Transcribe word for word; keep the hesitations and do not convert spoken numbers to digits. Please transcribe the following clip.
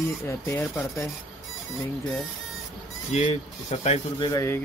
Pair पड़ता है wing जो है? ये सत्ताईस रुपये का एक।